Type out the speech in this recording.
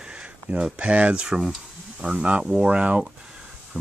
You know, the pads are not wore out.